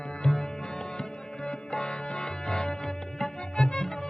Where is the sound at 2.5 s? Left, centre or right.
Centre.